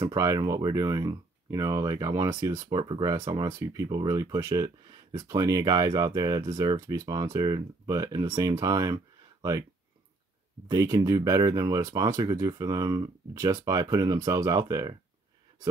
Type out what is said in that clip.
Some pride in what we're doing. You know, like I want to see the sport progress. I want to see people really push it. There's plenty of guys out there that deserve to be sponsored, but in the same time, like they can do better than what a sponsor could do for them just by putting themselves out there.